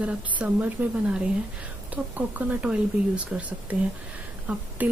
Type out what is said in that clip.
अगर आप समर में बना रहे हैं तो आप कोकोनट ऑयल भी यूज़ कर सकते हैं, आप तिल।